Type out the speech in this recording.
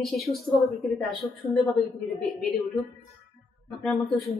সে সুস্থভাবে পৃথিবীতে আসুক, সুন্দরভাবে পৃথিবীতে বেড়ে উঠুক, আপনার মতো সুন্দর।